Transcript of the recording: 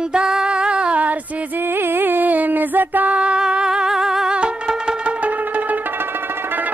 Dar sizi mizka.